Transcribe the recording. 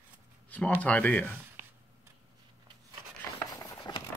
Smart idea.